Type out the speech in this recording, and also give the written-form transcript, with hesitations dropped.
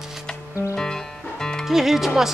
Que ritmo.